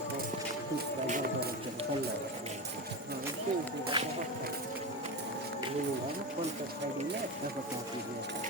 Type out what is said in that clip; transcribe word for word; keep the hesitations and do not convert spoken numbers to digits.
Minimum পঞ্চাশ ষাট দিলে একটা কথা।